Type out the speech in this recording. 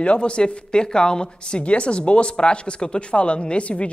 Melhor você ter calma, seguir essas boas práticas que eu tô te falando nesse vídeo.